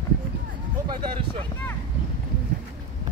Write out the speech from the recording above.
Хоп, айда еще.